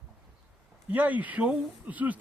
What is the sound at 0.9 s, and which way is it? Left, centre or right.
Speech, centre.